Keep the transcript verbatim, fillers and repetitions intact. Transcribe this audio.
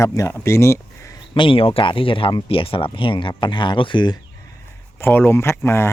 ครับเนี่ยปีนี้ ไม่มีโอกาสที่จะทำเปียกสลับแห้งครับ ปัญหาก็คือ พอลมพัดมา